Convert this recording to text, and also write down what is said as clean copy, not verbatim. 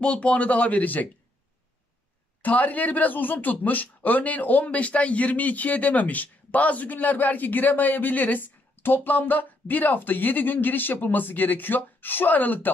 Futbol puanı daha verecek. Tarihleri biraz uzun tutmuş. Örneğin 15'ten 22'ye dememiş. Bazı günler belki giremeyebiliriz. Toplamda bir hafta 7 gün giriş yapılması gerekiyor. Şu aralıkta.